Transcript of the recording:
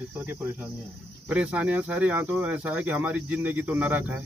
इस तरह की परेशानियां हैं? परेशानियां सर यहाँ तो ऐसा है कि हमारी जिंदगी तो नरक है।